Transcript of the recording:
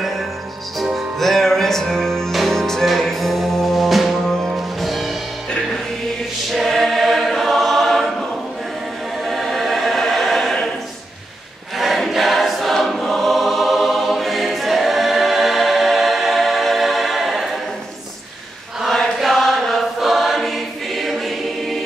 There isn't anymore. We shared our moment, and as the moment ends, I've got a funny feeling.